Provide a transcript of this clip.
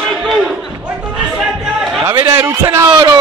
Davide, ruce nahoru!